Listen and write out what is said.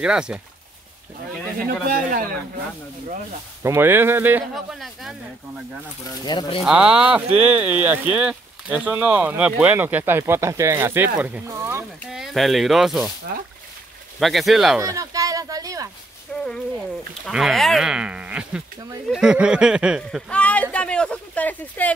Gracias. No puede hablar. ¿Cómo dice, Elías? Ah, sí, y aquí eso no es bueno que estas hipotas queden así porque peligroso. ¿Va que sí, Laura? No cae la saliva. Ay, amigos suscriptores, si ustedes